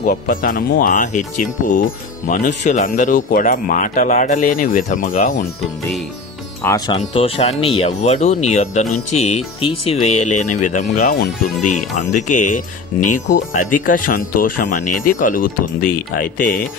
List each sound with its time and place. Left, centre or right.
0.0 s speech: left
6.9 s speech: left